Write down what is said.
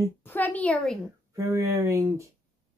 Premiering. Premiering.